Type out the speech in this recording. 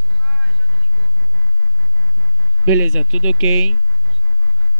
Beleza, tudo ok.